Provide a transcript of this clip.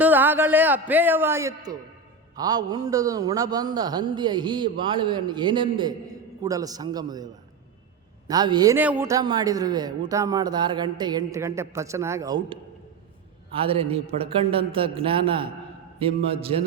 ಆಗಲೇ ಅಪೇಯವಾಯಿತು. ಆ ಉಂಡದ ಉಣಬಂದ ಹಂದಿಯ ಹೀ ಬಾಳುವೆ ಏನೆಂಬೆ ಕೂಡಲ ಸಂಗಮದೇವ. ನಾವೇನೇ ಊಟ ಮಾಡಿದ್ರೂ ಊಟ ಮಾಡಿದ 6 ಗಂಟೆ 8 ಗಂಟೆ ಪಚನಾಗಿ ಔಟ್. ಆದರೆ ನೀವು ಪಡ್ಕೊಂಡಂಥ ಜ್ಞಾನ ನಿಮ್ಮ ಜನ.